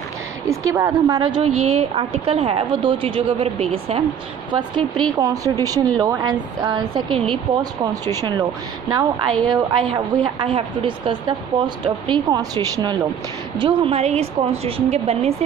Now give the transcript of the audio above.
इसके बाद हमारा जो ये आर्टिकल है वो दो चीज़ों के ऊपर बेस है। Firstly pre constitution law and secondly post constitution law. Now I have to discuss the pre constitutional law. जो हमारे इस कॉन्स्टिट्यूशन के बनने से।